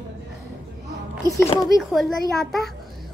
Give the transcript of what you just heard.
किसी को भी खोलना नहीं आता।